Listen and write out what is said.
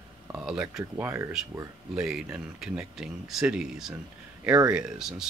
Electric wires were laid and connecting cities and areas and